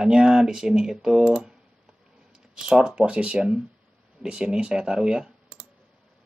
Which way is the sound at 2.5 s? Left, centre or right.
Centre.